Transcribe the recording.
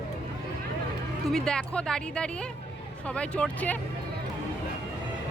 তুমি দেখো দাঁড়িয়ে দাঁড়িয়ে সবাই চড়ছে।